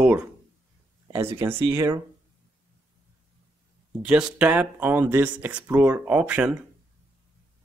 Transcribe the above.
As you can see here, just tap on this explore option.